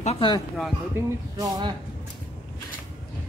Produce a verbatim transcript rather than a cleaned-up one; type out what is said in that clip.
Tắt ha, rồi thử tiếng micro ha.